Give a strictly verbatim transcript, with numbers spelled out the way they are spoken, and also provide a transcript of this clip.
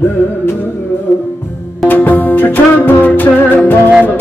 Çuçan.